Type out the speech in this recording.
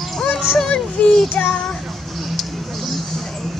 Und schon wieder.